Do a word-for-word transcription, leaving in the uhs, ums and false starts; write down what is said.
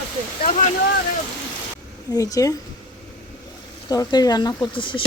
এই যে তরকারি রান্না করতেছি।